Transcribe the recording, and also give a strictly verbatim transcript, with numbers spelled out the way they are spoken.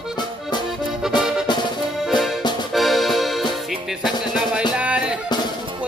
Si te sacan a bailar,